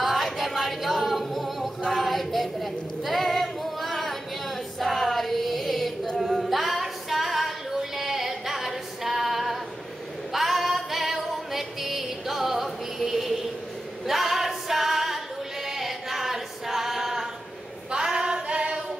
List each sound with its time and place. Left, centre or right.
0.0 s singing: centre
1.9 s a sound: centre
6.4 s female singing: centre
10.3 s music: centre
14.0 s singing: centre
17.9 s singing: right